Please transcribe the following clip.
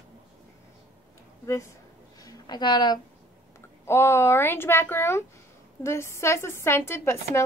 This, I got a orange macaroon. This says it's scented, but smells.